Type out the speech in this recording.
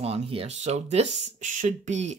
On here. So this should be